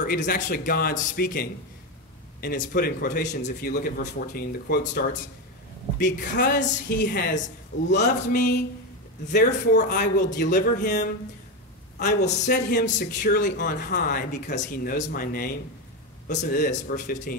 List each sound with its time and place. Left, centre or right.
0.0 s a man's voice: left